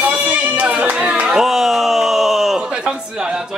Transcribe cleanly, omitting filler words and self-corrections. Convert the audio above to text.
哇！我带汤匙来了。